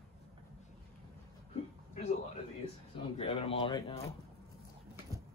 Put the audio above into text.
There's a lot of these, so I'm grabbing them all right now.